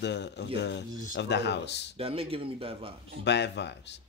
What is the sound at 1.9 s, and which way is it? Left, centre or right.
Speech, right.